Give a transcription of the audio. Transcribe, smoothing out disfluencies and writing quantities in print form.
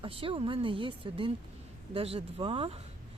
А ще у мене є один, навіть два.